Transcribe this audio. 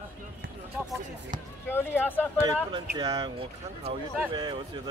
哎，不能讲，我看好 YouTube，我觉得。